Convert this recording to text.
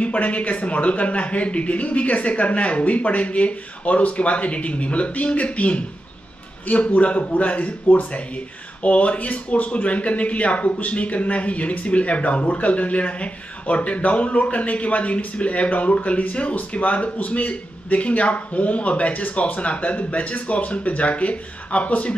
पढ़ेंगे, कैसे मॉडल करना है, डिटेलिंग भी कैसे करना है वो भी पढ़ेंगे, और उसके बाद एडिटिंग भी, मतलब तीन के तीन ये पूरा का पूरा कोर्स है ये। और इस कोर्स को ज्वाइन करने के लिए आपको कुछ नहीं करना है, unique civil app download कर लेना है और डाउनलोड करने के बाद unique civil app download कर लीजिए। उसके बाद उसमें देखेंगे आप होम और बैचेस का ऑप्शन आता है, तो बैचेस का ऑप्शन पे जाके आपको सिर्फ